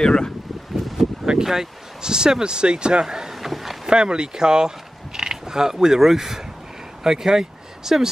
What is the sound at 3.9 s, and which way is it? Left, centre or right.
Speech, right.